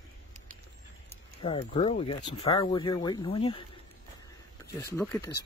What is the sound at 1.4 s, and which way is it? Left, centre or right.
Speech, centre.